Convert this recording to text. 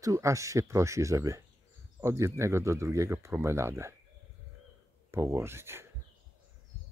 Tu aż się prosi, żeby od jednego do drugiego promenadę położyć.